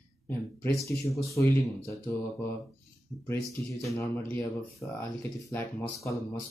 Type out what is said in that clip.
Breast टिस्युको swelling हुन्छ। त्यो अब ब्रेस्ट टिस्यु चाहिँ नर्मल्ली अब अलिकति फ्ल्याट।